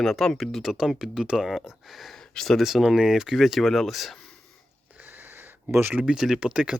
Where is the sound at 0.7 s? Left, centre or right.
Centre.